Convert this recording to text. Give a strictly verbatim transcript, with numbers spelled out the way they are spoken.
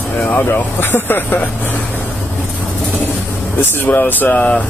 Yeah, I'll go. This is what I was uh,